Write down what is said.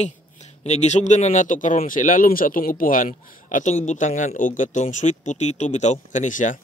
Nya gisugdan na nato karon sa ilalom sa atong upuhan, atong ibutangan og katong sweet potato bitaw kani siya.